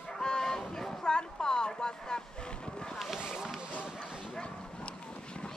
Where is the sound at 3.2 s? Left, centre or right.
Centre.